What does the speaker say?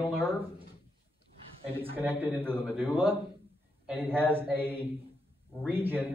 Nerve, and it's connected into the medulla, and it has a region.